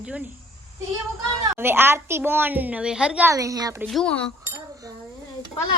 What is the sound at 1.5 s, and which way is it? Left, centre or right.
A child's voice, centre.